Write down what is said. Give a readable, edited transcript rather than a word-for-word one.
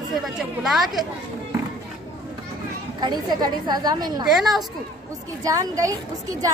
से बच्चे बुला के कड़ी से कड़ी सजा मिलना देना उसको। उसकी जान गई, उसकी जान।